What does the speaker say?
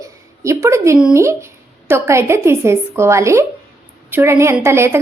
ఇప్పుడు దీన్ని తొక్క అయితే తీసేసుకోవాలి. చూడండి ఎంత లేత.